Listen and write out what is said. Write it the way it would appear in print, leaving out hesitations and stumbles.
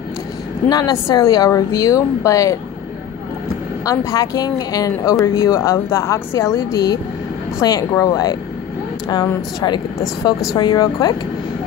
Not necessarily a review, but unpacking and overview of the OxyLED plant grow light. Let's try to get this focus for you real quick.